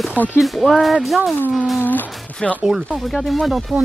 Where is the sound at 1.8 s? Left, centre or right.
Left.